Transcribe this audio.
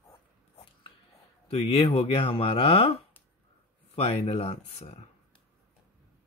तो ये हो गया हमारा फाइनल आंसर।